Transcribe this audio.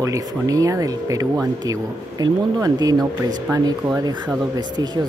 Polifonía del Perú antiguo. El mundo andino prehispánico ha dejado vestigios.